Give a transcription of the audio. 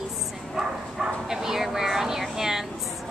And everywhere on your hands.